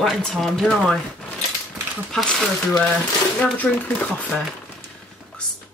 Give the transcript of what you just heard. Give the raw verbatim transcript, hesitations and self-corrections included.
That in time, didn't I? I've pasta everywhere. Let me have a drink of coffee.